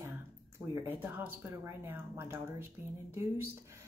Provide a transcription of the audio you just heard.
We are at the hospital right now. My daughter is being induced.